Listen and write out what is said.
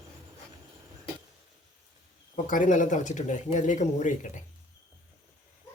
അപ്പോൾ കറി നല്ല തിളച്ചിട്ടുണ്ട്. ഇനി അതിലേക്ക് മോര് ഒഴിക്കട്ടെ.